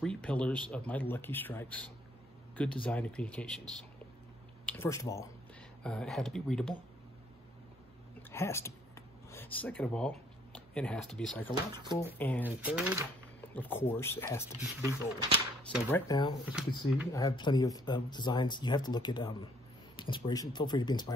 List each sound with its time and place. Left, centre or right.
0.0 s speech: centre
4.6 s speech: centre
8.2 s a sound: centre
11.5 s speech: centre
12.2 s speech: centre
12.4 s speech: centre
13.6 s speech: centre
14.6 s speech: centre
15.9 s speech: centre